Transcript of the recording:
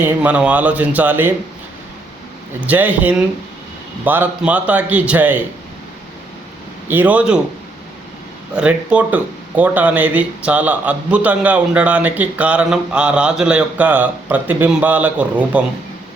మనం ఆలోచించాలి. జై హింద్, భారత్ మాతాకి జై. ఈరోజు రెడ్ ఫోర్ట్ కోట అనేది చాలా అద్భుతంగా ఉండడానికి కారణం ఆ రాజుల యొక్క ప్రతిబింబాలకు రూపం.